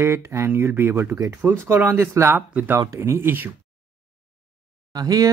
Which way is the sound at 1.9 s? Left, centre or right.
Right.